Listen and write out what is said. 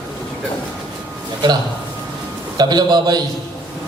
ఎక్కడ కపిల బాబాయ్.